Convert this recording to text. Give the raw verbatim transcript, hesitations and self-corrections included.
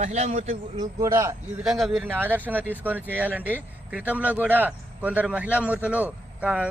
మహిళా మూర్తులు కూడా ఈ విధంగా వీరిని ఆదర్శంగా తీసుకొని చేయాలండి. క్రితంలో కూడా కొందరు మహిళా మూర్తులు.